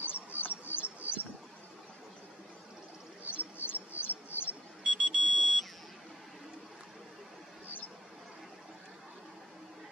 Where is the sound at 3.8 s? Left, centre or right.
Left.